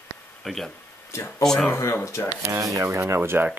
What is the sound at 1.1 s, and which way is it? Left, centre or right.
Speech, left.